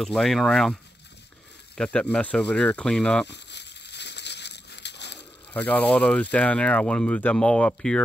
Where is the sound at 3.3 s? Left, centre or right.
Left.